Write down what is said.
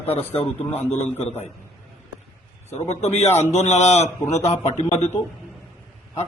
आता रस्त्यावर उतरून आंदोलन करत आहेत. सर्वप्रथम मी या आंदोलनाला पूर्णतः पाठिंबा देतो. हा.